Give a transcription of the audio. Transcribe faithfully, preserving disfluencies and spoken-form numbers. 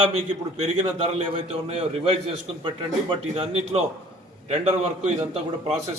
మీకు ఇప్పుడు పెరిగిన ధరలు ఏవైతే ఉన్నాయో రివైజ్ చేసుకుని పెట్టండి. బట్ ఇదన్నిట్లో టెండర్ వర్క్ ఇదంతా కూడా ప్రాసెస్.